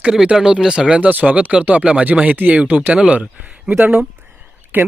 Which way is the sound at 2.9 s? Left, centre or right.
Right.